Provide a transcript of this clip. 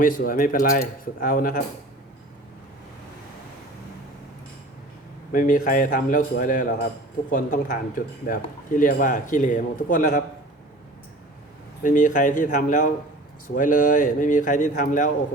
ไม่สวยไม่เป็นไรฝึกเอานะครับ ไม่มีใครทำแล้วสวยเลยหรอกครับ ทุกคนต้องผ่านจุดแบบที่เรียกว่าขี้เหร่หมดทุกคนแล้วครับ ไม่มีใครที่ทำแล้วสวยเลย ไม่มีใครที่ทำแล้วโอ้โห